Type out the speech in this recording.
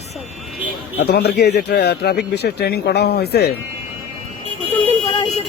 আর তোমাদের কি এই যে ট্রাফিক বিষয়ে ট্রেনিং করা হয়েছে? প্রথম দিন করা হয়েছে।